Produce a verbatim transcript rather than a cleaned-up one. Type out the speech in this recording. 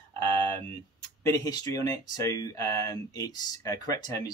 Um, bit of history on it. So um, its uh, correct term is